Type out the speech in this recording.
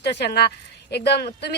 शेंगा एकदम तुम्ही.